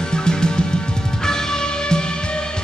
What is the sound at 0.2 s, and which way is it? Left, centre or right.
Music, left.